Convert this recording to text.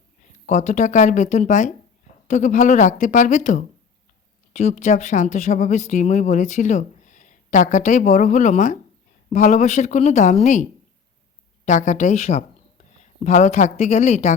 কত টাকার বেতন পায়? তোকে ভালো রাখতে পারবে তো? চুপচাপ শান্ত স্বভাবে শ্রীময়ী বলেছিল, টাকাটাই বড় হলো মা, ভালোবাসার কোনো দাম নেই। টাকাটাই সব, ভালো থাকতে গেলেই টাকা।